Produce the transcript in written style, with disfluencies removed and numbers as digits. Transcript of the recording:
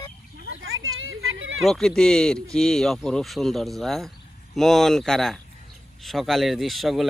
প্রকৃতির কি অপরূপ সৌন্দর্য, মন কাড়া সকালের দৃশ্যগুলো।